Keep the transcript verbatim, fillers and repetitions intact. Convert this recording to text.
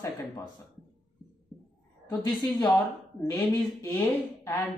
Second person. So this is your name is A and.